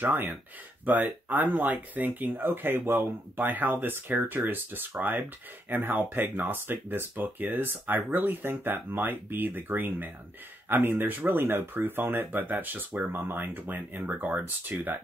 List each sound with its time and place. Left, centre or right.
0.0 s speech: right